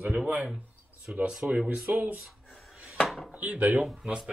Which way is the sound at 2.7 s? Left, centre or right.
Right.